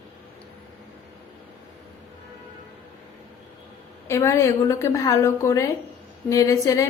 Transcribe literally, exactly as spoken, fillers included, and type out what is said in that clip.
এবার এগুলোকে ভালো করে নেড়েচেড়ে।